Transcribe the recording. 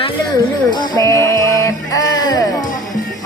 ลื้อ ลื้อแบบ เออ